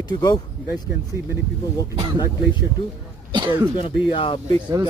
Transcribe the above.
To go. You guys can see many people walking on that glacier too. So it's gonna be a big.